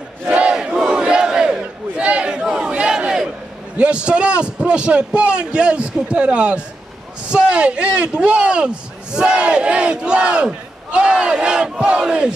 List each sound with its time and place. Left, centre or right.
0.3 s battle cry: right
0.6 s battle cry: centre
2.4 s crowd: centre
3.7 s speech: right